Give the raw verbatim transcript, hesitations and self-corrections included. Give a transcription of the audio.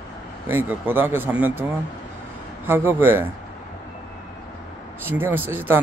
그러니까 고등학교 삼 년 동안 학업에 신경을 쓰지도